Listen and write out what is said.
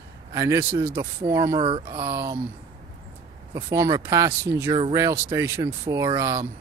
And this is the former passenger rail station for